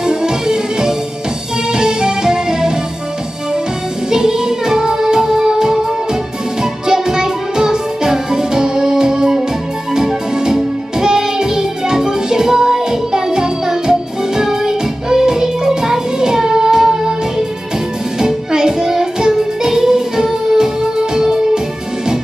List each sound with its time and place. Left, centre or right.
0.0 s music: right
4.1 s music: right
18.2 s music: right